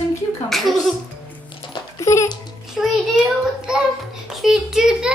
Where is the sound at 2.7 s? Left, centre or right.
Centre.